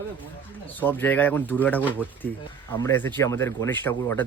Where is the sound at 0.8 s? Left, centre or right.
Centre.